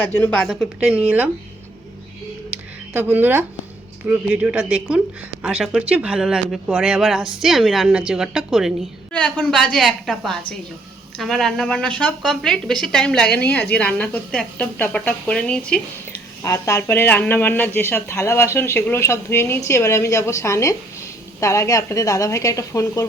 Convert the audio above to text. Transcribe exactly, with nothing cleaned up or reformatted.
তার জন্য বাঁধাকপিটা নিয়ে এলাম। তা বন্ধুরা, পুরো ভিডিওটা দেখুন, আশা করছি ভালো লাগবে। পরে আবার আসছি, আমি রান্নার জোগাড়টা করে নিই। এখন বাজে একটা পাঁচ। এই যে আমার রান্না বান্না সব কমপ্লিট, বেশি টাইম লাগেনি আজকে রান্না করতে, একদম টপাটপ করে নিয়েছি। আর তারপরে রান্না বান্নার যেসব থালা বাসন সেগুলো সব ধুয়ে নিয়েছি। এবারে আমি যাবো স্নানে। তার আগে আপনাদের দাদাভাইকে একটা ফোন করব।